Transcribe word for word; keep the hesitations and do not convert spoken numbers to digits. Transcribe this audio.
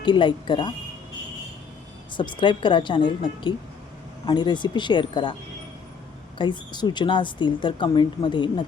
की लाईक करा, सबस्क्राईब करा चॅनेल नक्की आणि रेसिपी शेअर करा. काही सूचना असतील तर कमेंटमध्ये नक्की.